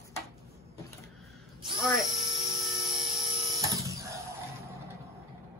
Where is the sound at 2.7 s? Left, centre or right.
Centre.